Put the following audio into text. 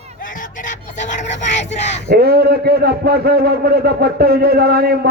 Advocate Appasaheb वाघमोडेचा पट्टा विजय झाला आणि.